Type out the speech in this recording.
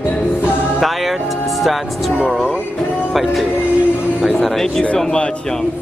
Diet starts tomorrow. Fighting. 많이 사랑해주세요. Thank you so much, 형.